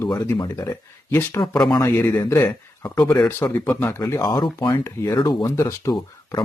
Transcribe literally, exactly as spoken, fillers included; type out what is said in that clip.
ವರದಿ ಮಾಡಿದ್ದಾರೆ. ಎಷ್ಟರ ಪ್ರಮಾಣ ಏರಿದೆ ಅಂದ್ರೆ ಅಕ್ಟೋಬರ್ ಎರಡ್ ಸಾವಿರದ ಇಪ್ಪತ್ನಾಲ್ಕರಲ್ಲಿ ಆರು ಪಾಯಿಂಟ್ ಎರಡು ಒಂದರಷ್ಟು.